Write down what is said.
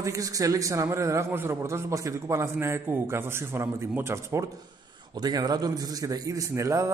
Σημαντικές εξελίξεις αναμένεται να έχουμε στο ρεπορτάζ του μπασκετικού Παναθηναϊκού, καθώς σύμφωνα με τη Mozzart Sport, ο Ντέγιαν Ράντονιτς βρίσκεται ήδη στην Ελλάδα.